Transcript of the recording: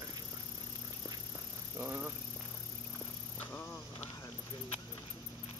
أحد.